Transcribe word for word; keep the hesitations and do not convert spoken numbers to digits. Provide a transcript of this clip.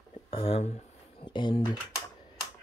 Um, and.